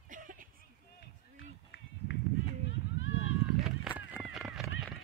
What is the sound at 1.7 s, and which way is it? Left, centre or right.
Run, left.